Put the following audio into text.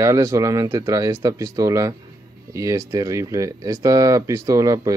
Solamente trae esta pistola y este rifle. Esta pistola